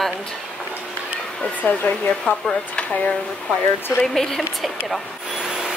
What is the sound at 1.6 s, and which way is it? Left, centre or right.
Speech, left.